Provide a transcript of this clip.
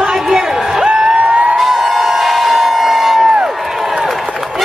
5 years.